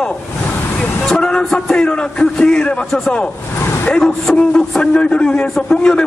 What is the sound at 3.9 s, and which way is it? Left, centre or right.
A man's voice, centre.